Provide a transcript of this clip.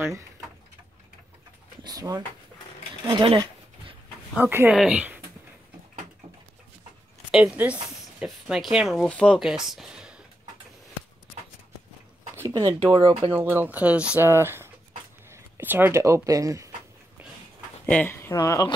This one. I gotta. Okay. If my camera will focus. Keeping the door open a little because it's hard to open. Yeah, you know, I'll